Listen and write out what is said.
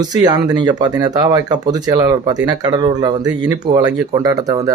pussy Anand நீங்கள் பார்த்தீங்கன்னா தவெக பொதுச் செயலாளர் பார்த்தீங்கன்னா கடலூரில் வந்து இனிப்பு வழங்கி கொண்டாட்டத்தை வந்து